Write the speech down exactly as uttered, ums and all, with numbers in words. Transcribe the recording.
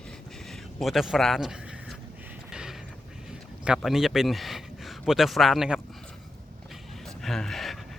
Waterfront ครับอันนี้จะเป็น Waterfront นะครับ อ่า